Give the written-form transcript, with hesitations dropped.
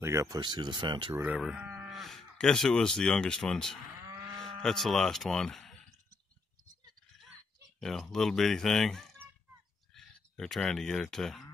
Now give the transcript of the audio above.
They got pushed through the fence or whatever. Guess it was the youngest ones. That's the last one. You know, little bitty thing. They're trying to get it to.